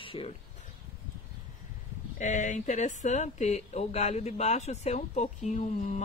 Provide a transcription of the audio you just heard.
Enxerto. É interessante o galho de baixo ser um pouquinho